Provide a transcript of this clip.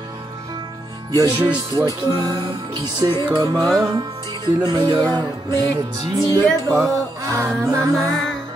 Y a juste toi qui sais comment t'es le meilleur, mais dis-le pas à maman.